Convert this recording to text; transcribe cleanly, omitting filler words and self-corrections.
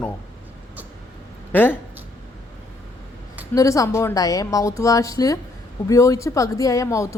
ഇന്നൊരു സംഭവം ഉണ്ടായേ. മൗത്ത് വാഷിൽ ഉപയോഗിച്ച് പകുതിയായ മൗത്ത്.